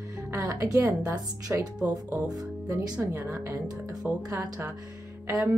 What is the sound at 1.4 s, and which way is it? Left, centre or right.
Speech, centre.